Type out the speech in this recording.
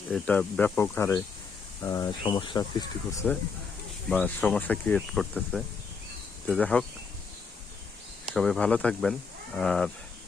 এটা ব্যাপক হারে সমস্যা সৃষ্টি করছে বা সমস্যা ক্রিয়েট করতেছে। তো যাই হোক, সবাই ভালো থাকবেন। আর।